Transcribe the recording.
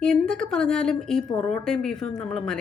എന്തൊക്കെ പറഞ്ഞാലും ഈ പൊറോട്ടയും ബീഫും നമ്മൾ